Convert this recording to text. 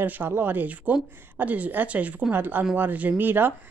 ان شاء الله، غادي يعجبكم، غادي تعجبكم هاد الأنوار الجميلة.